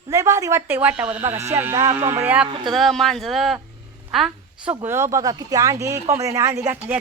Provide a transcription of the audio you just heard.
लय भारी वाटतंय वाटावर बघा, शेरडा, कोंबड्या, कुत्रं, मांजरं, आ सगळं बघा किती अंडी कोंबड्याने अंडी घातली.